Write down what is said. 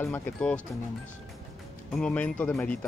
Alma que todos tenemos. Un momento de meditación.